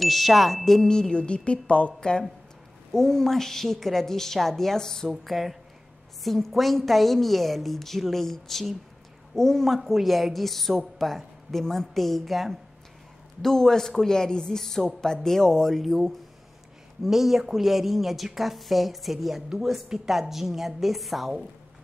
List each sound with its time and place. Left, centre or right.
0.0 s a woman's voice: centre
0.8 s a woman's voice: centre
2.0 s a woman's voice: left
5.2 s a woman's voice: centre
11.6 s a woman's voice: centre
11.9 s a woman's voice: centre
13.4 s a woman's voice: centre
15.7 s a woman's voice: centre
17.0 s a woman's voice: centre